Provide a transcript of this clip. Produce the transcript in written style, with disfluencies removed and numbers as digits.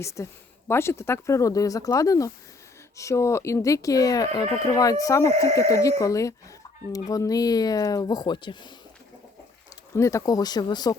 Їсти. Бачите, так природою закладено, що індики покривають самок тільки тоді, коли вони в охоті. Вони такого ще високого.